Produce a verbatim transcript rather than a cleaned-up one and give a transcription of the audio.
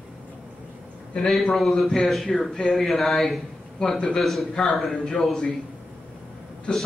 In April of the past year, Patty and I went to visit Carmen and Josie to